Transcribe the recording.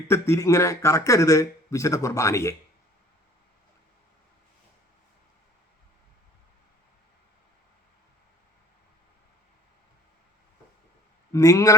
ഇങ്ങനെ കറക്കരുത് വിശുദ്ധ കുർബാനയെ. നിങ്ങൾ.